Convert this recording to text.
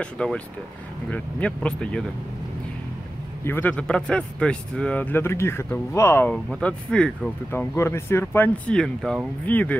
Удовольствие? Он говорит, нет, просто еду. И вот этот процесс, то есть для других это вау, мотоцикл, ты там горный серпантин, там виды.